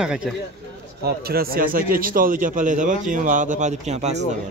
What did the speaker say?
Aka. Hop, kraskasi aka ikkita oldi kapalakda bor, keyin vaqtida padibkan pastida bor.